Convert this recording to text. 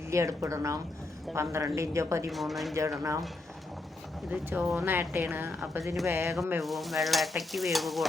വലിയ അടുപ്പിടണം. 12 ഇഞ്ചോ 13 ഇഞ്ചോ ഇടണം. ഇത് ചോന്ന ഏട്ടയാണ്. അപ്പോൾ ഇതിന് വേഗം വേവും. വെള്ളേട്ടയ്ക്ക് വേവ്.